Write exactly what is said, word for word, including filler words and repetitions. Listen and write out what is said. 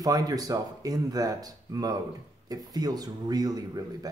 Find yourself in that mode, it feels really, really bad.